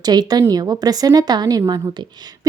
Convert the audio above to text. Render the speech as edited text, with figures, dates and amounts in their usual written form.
चैतन्य व प्रसन्नता निर्माण होते.